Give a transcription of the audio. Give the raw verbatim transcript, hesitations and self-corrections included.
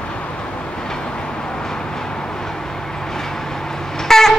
(no speech)